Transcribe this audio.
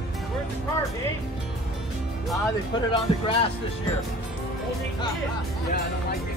Where's the car, Dave? They put it on the grass this year. Oh, they did? Yeah, I don't like it.